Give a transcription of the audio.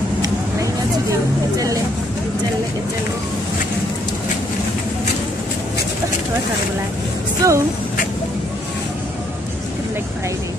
Line ya today e telele, e telele, e telele. So, ke Black Friday.